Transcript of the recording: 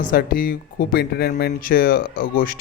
साठी खूप एंटरटेनमेंटचे गोष्टी.